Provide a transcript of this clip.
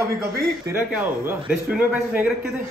कभी कभी। तेरा क्या होगा? डस्टबिन में पैसे फेंक रखे थे।